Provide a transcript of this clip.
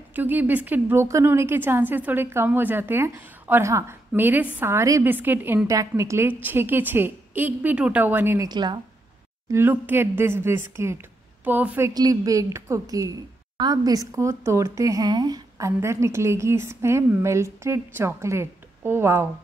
क्योंकि biscuit broken होने के चांसेस थोड़े कम हो जाते हैं। और हाँ, मेरे सारे बिस्किट इंटैक्ट निकले, 6 के 6, एक भी टूटा हुआ नहीं निकला। Look at this biscuit, perfectly baked cookie. अब इसको तोड़ते हैं, अंदर निकलेगी इसमें मेल्टेड चॉकलेट। Oh wow.